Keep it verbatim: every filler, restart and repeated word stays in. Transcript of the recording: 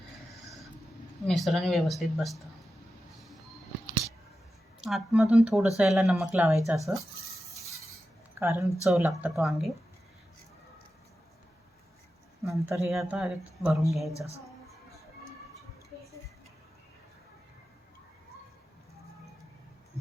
मिश्रण व्यवस्थित बसतं. आतमधून थोडंसं याला नमक लावायचं असं, कारण चव लागतात वांगे. नंतर हे आता भरून घ्यायचं असं.